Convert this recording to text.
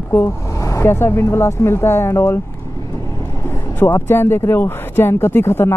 आपको कैसा wind blast मिलता है एंड ऑल। सो आप चैन देख रहे हो, चैन कति खतरनाक।